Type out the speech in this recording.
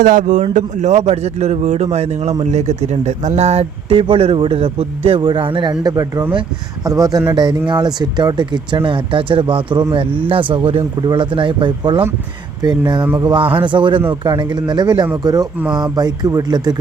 ഇതാ വീണ്ടും ലോ ബഡ്ജറ്റിലൊരു വീടുമായി നിങ്ങളെ മുന്നിലേക്ക് എത്തിയിട്ടുണ്ട്. നല്ല അടിപൊളി ഒരു വീട്, പുതിയ വീടാണ്. 2 ബെഡ്റൂം, അതുപോലെ തന്നെ dining hall, sit out, kitchen, attached bathroom, എല്ലാ സൗകര്യവും, കുടിവെള്ളത്തിനായി പൈപ്പ് വെള്ളം. പിന്നെ നമുക്ക് വാഹന സൗകര്യം നോക്കുകയാണെങ്കിൽ നിലവിൽ നമുക്കൊരു ബൈക്ക് വീട്ടിലെത്തി.